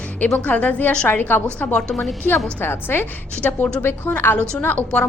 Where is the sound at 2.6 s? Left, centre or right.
Left.